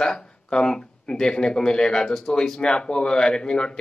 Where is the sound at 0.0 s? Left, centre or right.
Centre.